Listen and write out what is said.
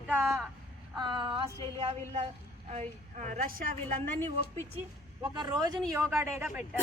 Australia వీళ్ళ, Russia వీళ్ళందరినీ ఒప్పించి ఒక రోజుని యోగా డేగా పెట్టారు.